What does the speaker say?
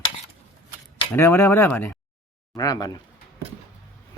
มาเด้อมาเด้อมาเด้อบัดนี้ มาบัดนี้